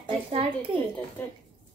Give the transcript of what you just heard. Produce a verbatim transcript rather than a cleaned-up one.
Sert değil.